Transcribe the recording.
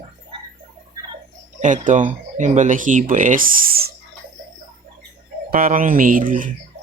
Eto, yung balahibo is parang male.